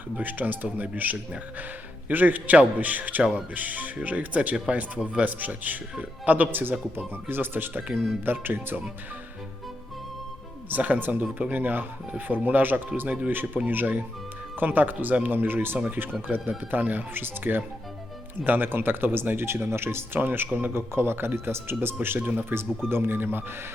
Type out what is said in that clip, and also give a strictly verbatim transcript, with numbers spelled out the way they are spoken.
Dość często w najbliższych dniach. Jeżeli chciałbyś, chciałabyś, jeżeli chcecie Państwo wesprzeć adopcję zakupową i zostać takim darczyńcą, zachęcam do wypełnienia formularza, który znajduje się poniżej, kontaktu ze mną, jeżeli są jakieś konkretne pytania. Wszystkie dane kontaktowe znajdziecie na naszej stronie Szkolnego Koła Caritas, czy bezpośrednio na Facebooku do mnie, nie ma.